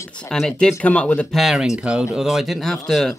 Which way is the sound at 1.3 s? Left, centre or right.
Centre.